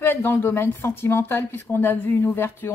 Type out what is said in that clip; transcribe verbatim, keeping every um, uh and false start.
Peut être dans le domaine sentimental puisqu'on a vu une ouverture.